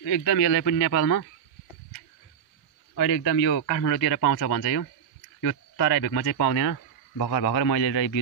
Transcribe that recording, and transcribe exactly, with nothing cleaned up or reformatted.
एकदम यसलाई पनि नेपालमा अहिले एकदम यो काठमाडौँतिर पाउँछ भन्छ। यो यो तराई भेगमा चाहिँ पाउँदैन। भर्खर भर्खर मैले।